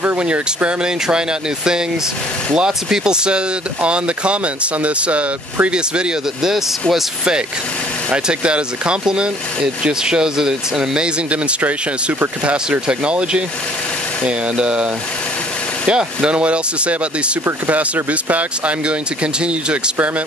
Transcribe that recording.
When you're experimenting, trying out new things. Lots of people said on the comments on this previous video that this was fake. I take that as a compliment. It just shows that it's an amazing demonstration of supercapacitor technology. And yeah, don't know what else to say about these supercapacitor BoostPaks. I'm going to continue to experiment.